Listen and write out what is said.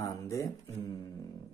Domande.